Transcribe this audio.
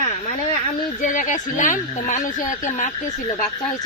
মানে আমি যে জায়গায় ছিলাম তো মানুষ একে মারতেছিল, বাচ্চা হয়েছে।